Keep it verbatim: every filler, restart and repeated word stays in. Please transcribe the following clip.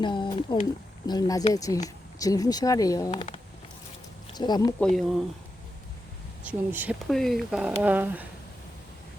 오늘 낮에 점심시간이에요. 제가 먹고요. 지금 세포가.